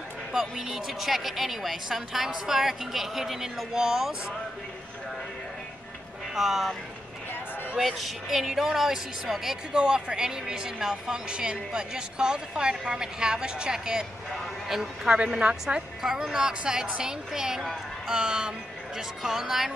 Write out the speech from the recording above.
but we need to check it anyway. Sometimes fire can get hidden in the walls. And you don't always see smoke. It could go off for any reason, malfunction, but just call the fire department, have us check it. And carbon monoxide? Carbon monoxide, same thing. Just call 9.